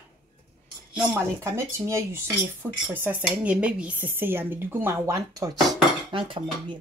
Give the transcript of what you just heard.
Normally nka mɛtumi ayi so me food processor, ɛnneɛ mɛwie sese a mede gu mu a one touch na nka mawie.